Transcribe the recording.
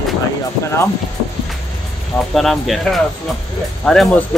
भाई आपका नाम क्या है? अरे मुस्कुरा।